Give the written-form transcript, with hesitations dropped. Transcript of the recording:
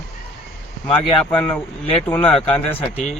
मागे आपण लेट उन्हाळा कांद्यासाठी.